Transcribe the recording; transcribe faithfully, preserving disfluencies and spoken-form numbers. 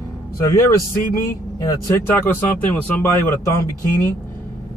So if you ever see me in a TikTok or something with somebody with a thong bikini,